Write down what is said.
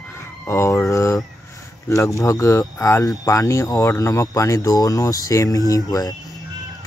और लगभग आल पानी और नमक पानी दोनों सेम ही हुआ है।